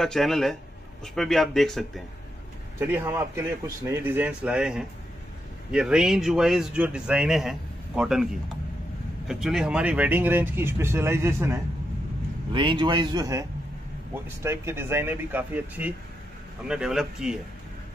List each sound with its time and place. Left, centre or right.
0.0 s speech: centre
2.8 s speech: centre
9.3 s a man's voice: centre